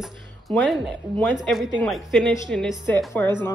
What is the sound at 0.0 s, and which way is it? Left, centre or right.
Speech, centre.